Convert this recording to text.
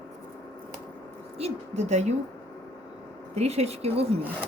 І додаю трішечки вогню.